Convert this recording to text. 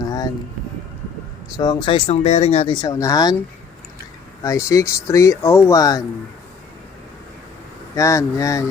Unahan. So, ang size ng bearing natin sa unahan ay 6301. Yan, yan.